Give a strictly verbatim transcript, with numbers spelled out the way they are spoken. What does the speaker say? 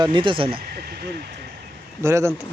নিতে চায় না, ধরে দেন।